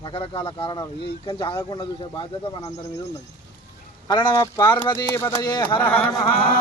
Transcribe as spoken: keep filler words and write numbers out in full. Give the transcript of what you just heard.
రకరకాల కారణాలు ఏ ఇక్కడి నుంచి ఆగకుండా చూసే బాధ్యత మనందరి మీద ఉన్నది. హర నమ పార్వతీపతయే, హర హర మహా.